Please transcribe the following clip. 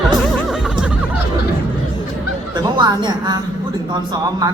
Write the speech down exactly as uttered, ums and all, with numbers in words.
แต่เมื่อวานเนี่ยอ่ะพูดถึงตอนซ้อมมา